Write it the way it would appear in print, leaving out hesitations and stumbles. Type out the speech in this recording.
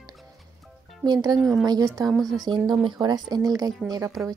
Mientras mi mamá y yo estábamos haciendo mejoras en el gallinero.